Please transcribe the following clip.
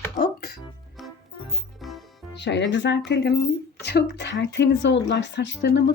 Hop. Şöyle düzeltelim. Çok tertemiz oldular saçlarına.